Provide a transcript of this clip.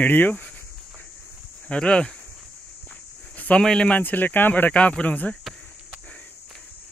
हिँडियो र समयले मान्छेले कहाँबाट कहाँ पुर्याउँछ।